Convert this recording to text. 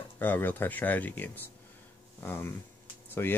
real-time strategy games. So yeah.